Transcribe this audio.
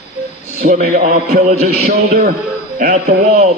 Swimming off Pillage's shoulder at the wall.